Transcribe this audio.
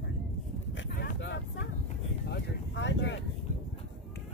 Stop, stop, stop. Audrey. Audrey.